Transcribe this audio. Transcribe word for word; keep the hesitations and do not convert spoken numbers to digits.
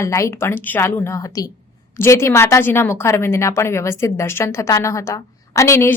Light પણ ચાલુ ન હતી, જેથી માતાજીના મુખારવિંદના પણ વ્યવસ્થિત દર્શન થતા ન હતા અને.